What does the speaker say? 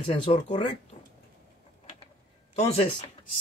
Sensor correcto. Entonces,